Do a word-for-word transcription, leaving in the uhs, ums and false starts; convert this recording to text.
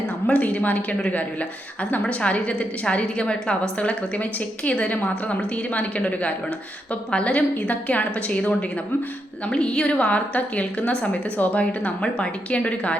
നമ്മൾ തീരുമാനിക്കേണ്ട ഒരു കാര്യമില്ല. അത് നമ്മുടെ ശാരീരത്തിൽ ശാരീരികമായിട്ടുള്ള അവസ്ഥകളെ കൃത്യമായി ചെക്ക് ചെയ്തതിന് മാത്രം നമ്മൾ തീരുമാനിക്കേണ്ട ഒരു കാര്യമാണ്. അപ്പോൾ പലരും ഇതൊക്കെയാണ് ഇപ്പോൾ ചെയ്തുകൊണ്ടിരിക്കുന്നത്. അപ്പം നമ്മൾ ഈ ഒരു വാർത്ത കേൾക്കുന്ന സമയത്ത് സ്വാഭാവികമായിട്ടും നമ്മൾ പഠിക്കേണ്ട ഒരു കാര്യം.